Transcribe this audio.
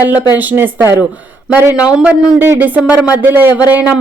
Pension ఇస్తారు. మరి November నుండి డిసెంబర్ మధ్యలో ఎవరైనా